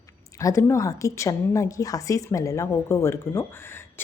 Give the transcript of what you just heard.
ಅದನ್ನು ಹಾಕಿ ಚೆನ್ನಾಗಿ ಹಸಿ ಸ್ಮೆಲ್ಲೆಲ್ಲ ಹೋಗೋವರೆಗೂ.